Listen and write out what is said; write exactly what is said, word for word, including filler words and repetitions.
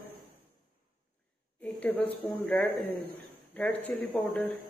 एक tablespoon red red chilli powder.